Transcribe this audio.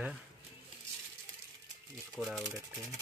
इसको डाल देते हैं।